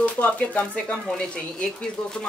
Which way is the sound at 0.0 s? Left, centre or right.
Centre.